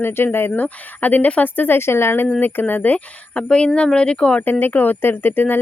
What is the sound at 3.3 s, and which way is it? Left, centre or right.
Speech, left.